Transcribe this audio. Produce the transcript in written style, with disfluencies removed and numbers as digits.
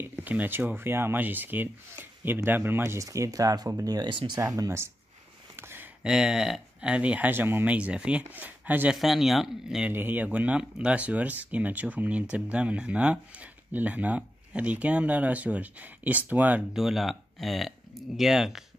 كما تشوفوا فيها majuscule، يبدأ بال majuscule، تعرفوا بلي اسم صاحب النص. هذه حاجة مميزة فيه. حاجة ثانية اللي هي قلنا la source، كما تشوفوا منين تبدأ، من هنا للهنا، هذه كاملة la source. Histoire de la guerre.